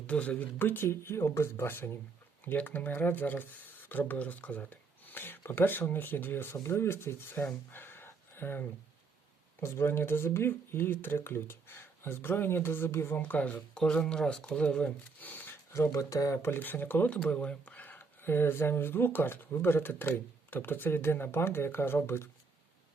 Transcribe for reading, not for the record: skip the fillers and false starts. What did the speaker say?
Дуже відбиті і обезбашені. Як ними грати, зараз спробую розказати. По-перше, у них є дві особливості: це озброєння до зубів і три ключі. Озброєння до зубів вам каже, кожен раз, коли ви робите поліпшення колоди бойової, замість двох карт ви берете три. Тобто це єдина банда, яка робить.